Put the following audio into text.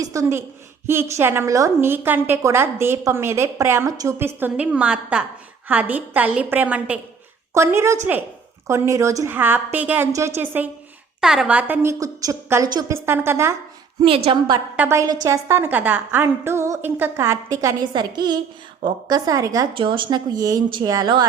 చూపిస్తుంది. ఈ క్షణంలో నీకంటే కూడా దీపం మీదే ప్రేమ చూపిస్తుంది మా అత్త. అది తల్లి ప్రేమ అంటే. కొన్ని రోజులు హ్యాపీగా ఎంజాయ్ చేసేయి, తర్వాత నీకు చుక్కలు చూపిస్తాను కదా, నిజం బట్టబయలు చేస్తాను కదా అంటూ ఇంకా కార్తీక్ అనేసరికి ఒక్కసారిగా జ్యోత్స్నకు ఏం చేయాలో.